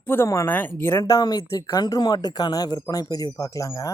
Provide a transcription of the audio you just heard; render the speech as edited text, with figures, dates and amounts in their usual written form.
அற்புதமான இரண்டாம் ஈத்து கன்று மாட்டுக்கான விற்பனை பதிவு பார்க்கலாங்க.